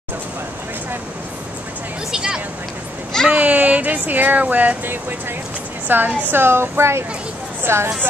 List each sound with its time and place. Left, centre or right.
2.1 s vehicle: centre
3.3 s a sound: right
5.9 s a woman's voice: right